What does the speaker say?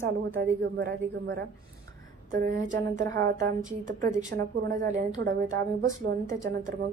चालू होता, दिगंबरा दिगंबरा. तर ह्याच्यानंतर हा आता आमची इथं प्रदक्षिणा पूर्ण झाली आणि थोडा वेळ आम्ही बसलो आणि त्याच्यानंतर मग.